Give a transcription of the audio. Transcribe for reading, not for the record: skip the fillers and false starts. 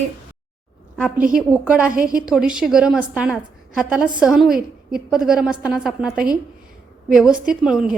आपली ही उकड आहे ही थोडीशी गरम असतानाच, हाताला सहन होईल इतपत गरम असतानाच आपण आता ही व्यवस्थित मळून.